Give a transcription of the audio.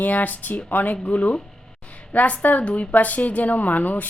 নিয়ে আসছি অনেকগুলো। রাস্তার দুই পাশেই যেন মানুষ।